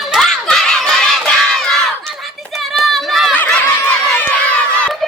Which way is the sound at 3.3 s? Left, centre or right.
Centre.